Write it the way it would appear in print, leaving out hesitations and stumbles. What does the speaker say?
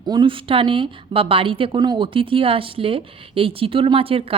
অনুষ্ঠানে বা বাড়িতে কোনো অতিথি আসলে এই চিতল মাছের।